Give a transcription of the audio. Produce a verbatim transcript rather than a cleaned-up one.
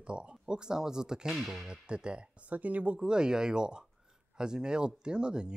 と、奥さんはずっと剣道をやってて、先に僕が居合を始めようっていうので入